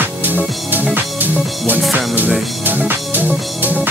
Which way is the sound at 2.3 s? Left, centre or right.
Centre.